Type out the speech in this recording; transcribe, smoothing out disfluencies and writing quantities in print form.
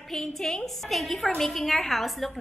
Paintings. Thank you for making our house look